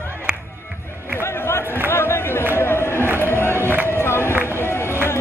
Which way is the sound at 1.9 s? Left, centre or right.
Left.